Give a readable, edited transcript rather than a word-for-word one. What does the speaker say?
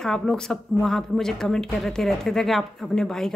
आप लोग सब वहाँ पे मुझे कमेंट कर रहे रहते थे कि आप अपने भाई का।